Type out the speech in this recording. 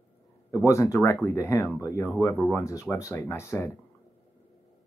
It wasn't directly to him, but, you know, whoever runs this website. And I said,